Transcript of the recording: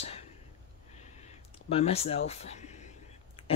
By myself.